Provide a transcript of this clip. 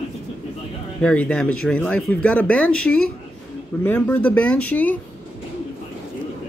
Very damage drain life. We've got a Banshee. Remember the Banshee?